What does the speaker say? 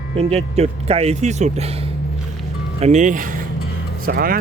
เป็นจะจุดไกลที่สุด อันนี้ สา